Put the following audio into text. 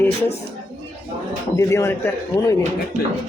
দিদি আমার একটা মনেই নেই।